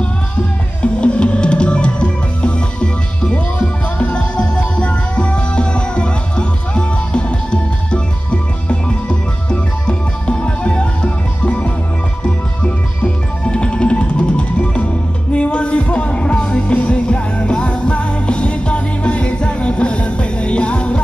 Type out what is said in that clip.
ในวันที่ฝนเราได้คิดถึงกันบ้างไหมในตอนที่ไม่ได้เจอเธอนั้นเป็นอย่างไร